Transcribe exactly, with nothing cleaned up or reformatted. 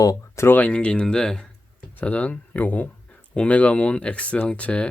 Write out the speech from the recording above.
들어가 있는 게 있는데, 짜잔, 요거 오메가몬 X 항체.